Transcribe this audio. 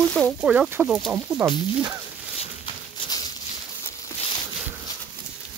물도 없고 약초도 없고 아무것도 안 밉니다.